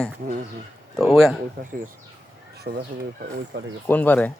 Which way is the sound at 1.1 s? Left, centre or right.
Centre.